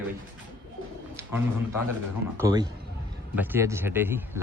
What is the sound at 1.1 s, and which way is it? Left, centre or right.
Speech, centre.